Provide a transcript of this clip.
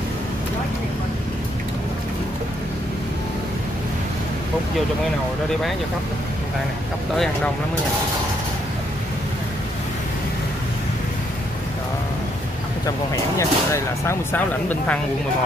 Múc vô trong cái nồi đó để bán cho khách. Hiện tại nè, khách tới ăn đông lắm đó nha. Đó, trong con hẻm nha. Ở đây là 66 Lãnh Binh Thăng, quận 11.